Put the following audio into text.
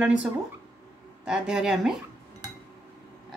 ସବୁ ତା ଦେହରେ ଆମେ।